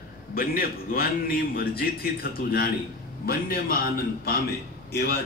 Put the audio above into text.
બંને ભગવાનની મરજીથી થતું જાણી બંનેમાં આનંદ પામે એવા.